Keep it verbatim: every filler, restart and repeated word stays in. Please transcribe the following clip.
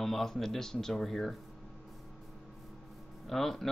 Off in the distance over here. Oh, no.